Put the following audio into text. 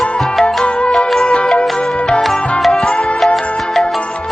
(no speech)